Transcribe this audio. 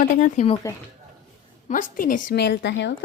તે ક્યાંથી મૂકે? મસ્તીની સ્મેલ તા હે હો.